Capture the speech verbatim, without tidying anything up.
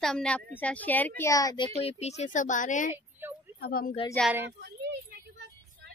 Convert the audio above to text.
हमने आपके साथ शेयर किया। देखो ये पीछे सब आ रहे हैं, अब हम घर जा रहे हैं।